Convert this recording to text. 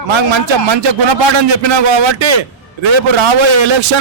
మాకు మంచి మంచి గుణపాఠం చెప్పినావు కాబట్టి రేపు రాబోయే ఎలక్షన్.